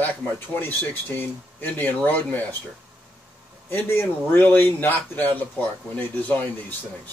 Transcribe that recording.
Back of my 2016 Indian Roadmaster. Indian really knocked it out of the park when they designed these things.